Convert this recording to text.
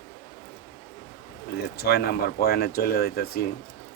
যে 6 নাম্বার পয়েন্টে চলে যাইতেছি।